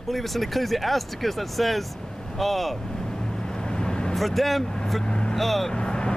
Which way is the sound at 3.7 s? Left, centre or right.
Left.